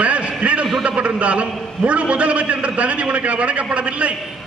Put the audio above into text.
கிரீடம் சூட்டப்பட்டிருந்தாலும் முழு முதலமைச்சர் என்ற தகுதி உனக்கு வழங்கப்படவில்லை.